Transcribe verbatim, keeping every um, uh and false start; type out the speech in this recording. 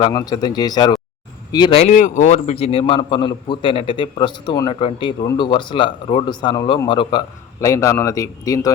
రంగం సిద్ధం చేశారు. ఈ railway over bridge నిర్మాణ పనులు పూర్తయినట్టయితే ప్రస్తుతం ఉన్నటువంటి రెండు వరుసల రోడ్డు స్థానంలో మరొక లైన్ రానున్నది. దీంతో.